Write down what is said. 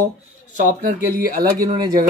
Sharpener के लिए अलग इन्होंने जगह।